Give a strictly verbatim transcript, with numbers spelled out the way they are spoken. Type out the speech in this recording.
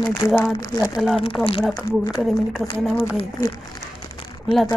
जज़ा दे, अल्लाह ताला उनका उमरा कबूल करे। मेरी कज़न है, वो गई थी। अल्लाह।